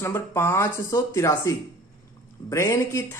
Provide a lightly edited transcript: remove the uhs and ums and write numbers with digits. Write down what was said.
Number 583, brain की।